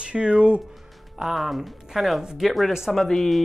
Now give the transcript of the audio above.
To kind of get rid of some of the